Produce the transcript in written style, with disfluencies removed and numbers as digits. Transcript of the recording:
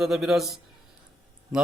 Da biraz.